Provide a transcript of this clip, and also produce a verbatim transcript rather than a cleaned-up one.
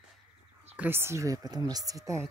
Красивые потом расцветают.